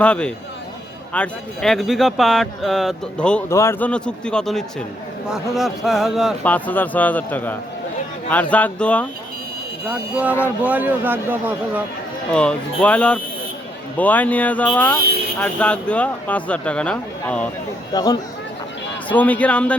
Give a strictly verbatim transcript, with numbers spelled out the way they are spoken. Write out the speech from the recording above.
ভাবে। আর এক বিঘা পাট আহ, ধো- ধোয়ার জন্য চুক্তি কত নিচ্ছেন? পাঁচ হাজার, ছয় হাজার। পাঁচ হাজার, ছয় হাজার টাকা। আর জাগ দেওয়া? জাগ দেওয়া আবার বোয়ালিও জাগ দেওয়া পাঁচ হাজার। ও, ব্রয়লার বোয়ায় নিয়ে যাওয়া আর জাগ দেওয়া পাঁচ হাজার টাকা না? ও, তখন শ্রমিকের আমদানি।